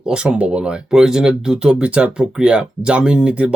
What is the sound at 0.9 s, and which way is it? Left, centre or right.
Speech, centre.